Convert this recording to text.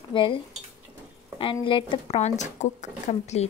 Well and let the prawns cook completely.